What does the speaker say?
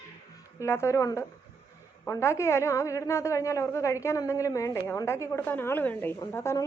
ഇല്ലാത്തവരും ഉണ്ട്. ഉണ്ടാക്കിയാലും ആ വീടിനകത്ത് കഴിഞ്ഞാൽ അവർക്ക് കഴിക്കാൻ എന്തെങ്കിലും വേണ്ടേ? ഉണ്ടാക്കി കൊടുക്കാൻ ആൾ വേണ്ടേ? ഉണ്ടാക്കാനുള്ള.